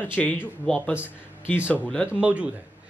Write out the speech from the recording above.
Change वापस की सहूलत मौजूद है।